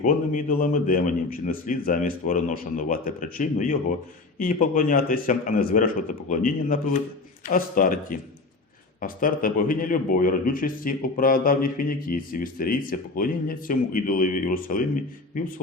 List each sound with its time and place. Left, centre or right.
0.0 s a man's voice: left